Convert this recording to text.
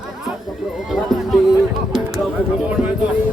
ฉันก็โปรพันดีเราคงไม่ดี